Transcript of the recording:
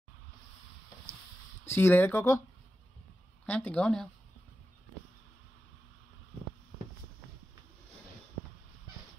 See you later, Coco. I have to go now.